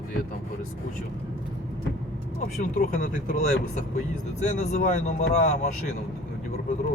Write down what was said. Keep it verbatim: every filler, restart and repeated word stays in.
Я там перескочив. Ну, в общем, трохи на тих тролейбусах поїздив. Це я називаю номера машин в Дніпропетровську.